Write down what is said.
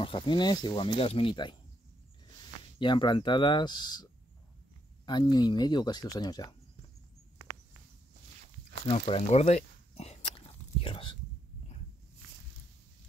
Jazmines y bugambilias mini tai. Llevan plantadas año y medio, casi 2 años ya. Tenemos para engorde. Hierbas.